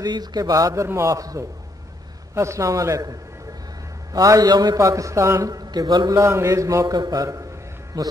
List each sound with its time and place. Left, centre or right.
0.0 s speech: right
0.8 s a man's voice: right
4.7 s a man's voice: right
5.4 s speech: right
6.1 s a man's voice: right
6.9 s a man's voice: right